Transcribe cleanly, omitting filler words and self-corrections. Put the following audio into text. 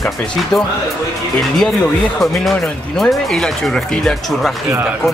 Cafecito, el diario viejo de 1999 y la churrasquita. Y la churrasquita. Con